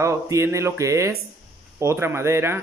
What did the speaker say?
Tiene lo que es otra madera.